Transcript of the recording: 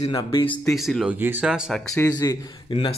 Να μπει στη συλλογή σας, αξίζει να